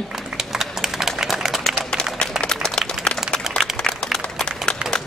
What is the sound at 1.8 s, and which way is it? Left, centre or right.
Applause, left.